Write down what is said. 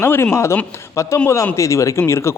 ஜனவரி மாதம் 19ஆம் தேதி வரைக்கும் இருக்க.